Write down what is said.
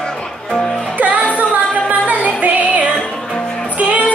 'Cause the walk among the living.